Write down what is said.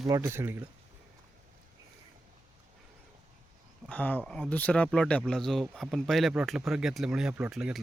Plot आहे सगळीकडं. हा दुसरा प्लॉट आहे आपला, जो आपण पहिल्या प्लॉटला फरक घेतल्यामुळे ह्या प्लॉटला घेतला.